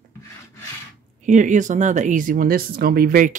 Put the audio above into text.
Here is another easy one. This is going to be very